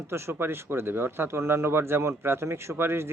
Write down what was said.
সুপারিশ করে দেবে। অর্থাৎ অন্যান্যবার যেমন প্রাথমিক সুপারিশ।